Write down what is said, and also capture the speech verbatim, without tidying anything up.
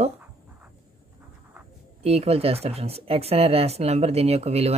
Equal చేస్తారు friends. X అనే rational number దీని యొక్క విలువ.